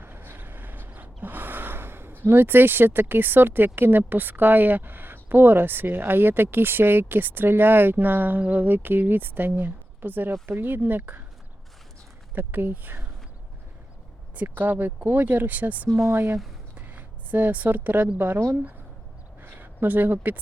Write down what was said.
Ну і це ще такий сорт, який не пускає порослі, а є такі ще, які стріляють на великій відстані. Пузироплідник, такий цікавий колір зараз має. Це сорт Red Baron. Може, його.